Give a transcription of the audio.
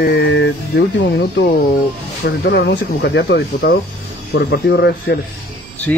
De último minuto presentó la renuncia como candidato a diputado por el Partido de Redes Sociales. Sí.